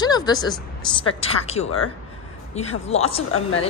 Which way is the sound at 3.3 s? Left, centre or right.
Left.